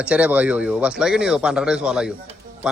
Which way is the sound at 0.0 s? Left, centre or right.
Centre.